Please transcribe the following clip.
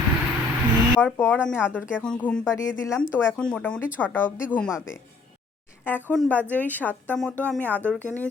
পর আমি আদরকে এখন ঘুম পাড়িয়ে দিলাম। তো এখন মোটামুটি 6টা অবধি ঘুমাবে। এখন বাজে ওই 7টা মতো। আমি আদরকে নিয়ে।